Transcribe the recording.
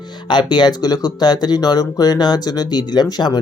আর পেঁয়াজগুলো খুব তাড়াতাড়ি নরম করে নেওয়ার জন্য দিয়ে দিলাম সামান্য।